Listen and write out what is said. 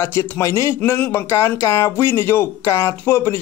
ជាតិថ្មីនេះនឹងបង្កើនការវិនិយោគការធ្វើពាណិជ្ជ។